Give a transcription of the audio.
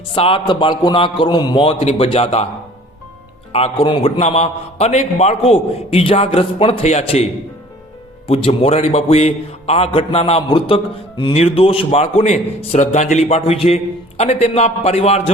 સાત બાળકોના કરુણ મોત નીપજ્યા હતા. આ કરુણ ઘટનામાં અનેક બાળકો ઈજાગ્રસ્ત પણ થયા છે. પૂજ્ય મોરારી બાપુએ આ ઘટનાના મૃતક નિર્દોષ બાળકોને શ્રદ્ધાંજલિ પાઠવી છે અને તેમના પરિવારજનો.